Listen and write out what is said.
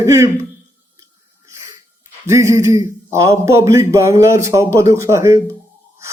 জি জি জি, আম public বাংলার সম্পাদক সাহেব।